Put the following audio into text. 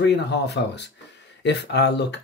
3.5 hours. If I look